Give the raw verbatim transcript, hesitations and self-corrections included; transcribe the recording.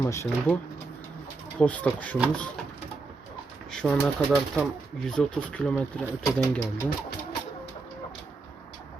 Başlayalım. Bu posta kuşumuz. Şu ana kadar tam yüz otuz kilometre öteden geldi.